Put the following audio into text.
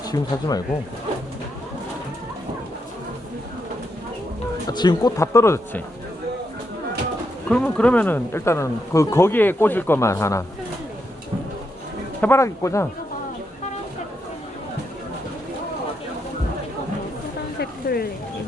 지금 사지 말고. 아, 지금 꽃 다 떨어졌지? 그러면은 일단은 거기에 꽂을 것만 하나. 해바라기 꽂아. 파란색 튤립.